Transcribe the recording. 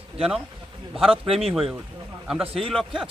যেন ভারত প্রেমী হয়ে ওঠে। আমরা সেই লক্ষ্যে।